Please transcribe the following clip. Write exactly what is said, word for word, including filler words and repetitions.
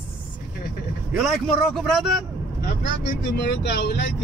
You like Morocco, brother? I've not been to Morocco. I would like to.